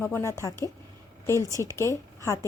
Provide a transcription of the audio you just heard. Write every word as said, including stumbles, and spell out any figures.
সম্ভাবনা থাকে, তেল ছিটকে হাতে।